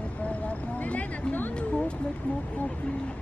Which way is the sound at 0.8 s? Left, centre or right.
Left.